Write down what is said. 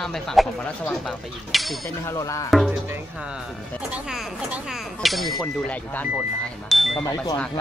ามไปฝั่งของพระราชวังบางปะอินตื่นเต้นไหมคะโลล่า ตื่นเต้นค่ะ ตื่นเต้นค่ะตื่นเต้นค่ะ ก็จะมีคนดูแลอยู่ด้านบนนะคะเห็นไหม สมัยก่อน